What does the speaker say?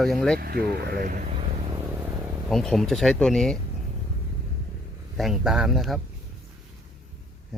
ยังเล็กอยู่อะไรเนี่ย ของผมจะใช้ตัวนี้ แต่งตามนะครับ